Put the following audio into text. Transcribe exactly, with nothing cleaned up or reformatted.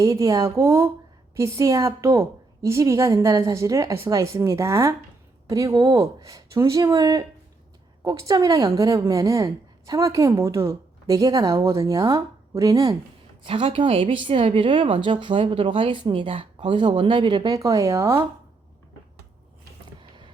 에이디하고 비씨의 합도 이십이가 된다는 사실을 알 수가 있습니다. 그리고 중심을 꼭지점이랑 연결해 보면은 삼각형이 모두 네 개가 나오거든요. 우리는 사각형 에이비씨 넓이를 먼저 구해 보도록 하겠습니다. 거기서 원 넓이를 뺄 거예요.